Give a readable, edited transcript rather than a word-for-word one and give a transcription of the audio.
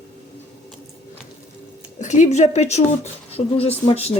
Хліб вже печуть, що дуже смачний.